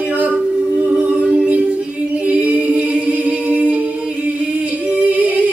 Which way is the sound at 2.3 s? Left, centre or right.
Right.